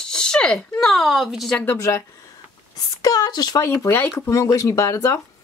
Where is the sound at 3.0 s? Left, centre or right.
Left.